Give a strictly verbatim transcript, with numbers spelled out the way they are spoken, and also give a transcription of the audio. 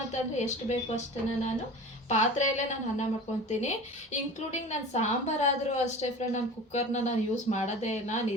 ಅಂತಂದರೆ ಎಷ್ಟು ಬೇಕು ಅಷ್ಟನ್ನು ನಾನು ಪಾತ್ರೆಯಲ್ಲೇ ನಾನು ಅನ್ನ ಮಾಡ್ಕೊತೀನಿ. ಇನ್ಕ್ಲೂಡಿಂಗ್ ನಾನು ಸಾಂಬಾರಾದರೂ ಅಷ್ಟೇ ಫ್ರೆಂಡ್, ನಾನು ಕುಕ್ಕರ್ನ ನಾನು ಯೂಸ್ ಮಾಡೋದೇ ಇಲ್ಲ. ನಾನು.